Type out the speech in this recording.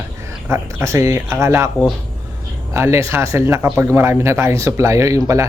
Kasi akala ko less hassle na kapag marami na tayong supplier. Yung pala,